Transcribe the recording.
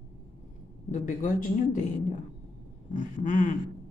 Do bigodinho dele, ó. Uhum.